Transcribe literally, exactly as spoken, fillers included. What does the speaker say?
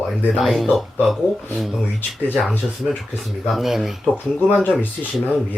근데 나이가 없다고 음. 너무 위축되지 않으셨으면 좋겠습니다. 네네. 또 궁금한 점 있으시면 위에.